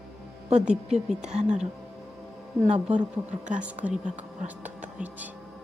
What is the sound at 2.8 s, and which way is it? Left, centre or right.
Speech, centre.